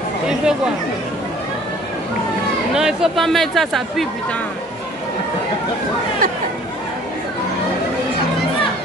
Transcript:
Il fait quoi? Non, il faut pas mettre ça, ça pue, putain.